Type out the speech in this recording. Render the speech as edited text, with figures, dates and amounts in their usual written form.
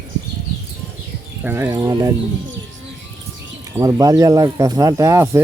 আমার বাড়িওয়ালার কাছাটা আছে।